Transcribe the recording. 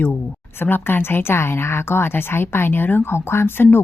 อยู่สำหรับการใช้จ่ายนะคะ ก็อาจจะใช้ไปในเรื่องของความสนุก